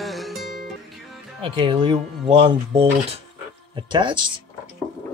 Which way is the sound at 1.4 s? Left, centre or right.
Centre.